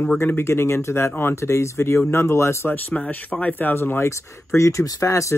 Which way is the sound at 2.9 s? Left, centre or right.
Left.